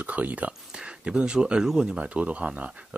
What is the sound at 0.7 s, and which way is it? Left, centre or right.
Speech, centre.